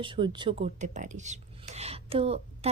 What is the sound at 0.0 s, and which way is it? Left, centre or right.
Speech, centre.